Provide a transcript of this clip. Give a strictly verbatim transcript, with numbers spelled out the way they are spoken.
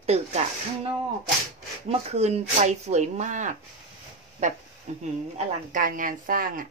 ตึกอะข้างนอกอะเมื่อคืนไฟสวยมาก แบบอื้อหืออลังการงานสร้างอะ